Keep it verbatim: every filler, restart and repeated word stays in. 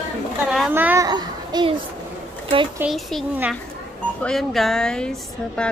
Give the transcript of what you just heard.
Mama is purchasing na. So, ayan guys.